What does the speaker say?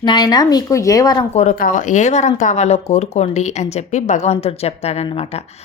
నాయన, మీకు ఏ వరం కావాలో కోరుకోండి అని చెప్పి భగవంతుడు చెప్తాడనమాట.